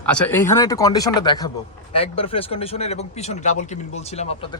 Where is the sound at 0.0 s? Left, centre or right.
Centre.